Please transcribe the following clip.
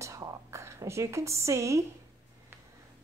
Talk. As you can see,